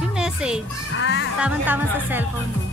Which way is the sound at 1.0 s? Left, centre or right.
Left.